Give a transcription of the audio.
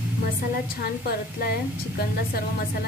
मसाला छान परतला आहे, चिकनला सर्व मसाला.